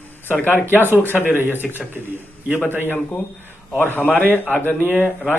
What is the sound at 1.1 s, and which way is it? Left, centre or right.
Speech, right.